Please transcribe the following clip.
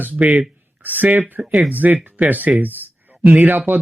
আসবে safe exit passage, নিরাপদ।